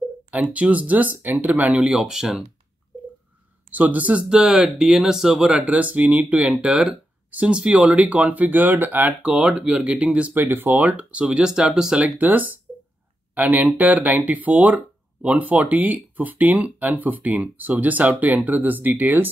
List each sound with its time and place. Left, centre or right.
0.3 s speech: right
3.7 s speech: right
9.2 s speech: centre
10.5 s speech: right
10.8 s speech: centre
12.2 s speech: right